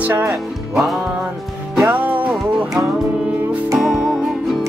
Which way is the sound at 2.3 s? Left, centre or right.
Centre.